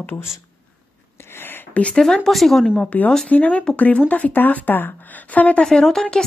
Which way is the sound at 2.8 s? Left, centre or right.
Left.